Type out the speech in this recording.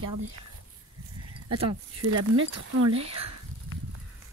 Regardez. Attends, je vais la mettre en l'air.